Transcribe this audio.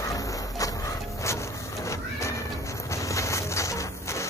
(no speech)